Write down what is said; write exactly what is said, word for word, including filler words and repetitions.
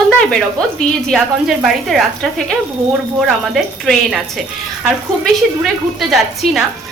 সন্ধ্যায় বেরোবো, দিয়ে জিয়াগঞ্জের বাড়িতে রাতটা থেকে ভোর ভোর আমাদের ট্রেন আছে। আর খুব বেশি দূরে ঘুরতে যাচ্ছি না।